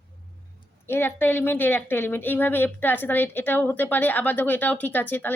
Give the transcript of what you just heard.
এর একটা এলিমেন্ট, এর একটা এলিমেন্ট, এইভাবে এফটা আছে, তাহলে এটাও হতে পারে। আবার দেখো, এটাও ঠিক আছে। তাহলে।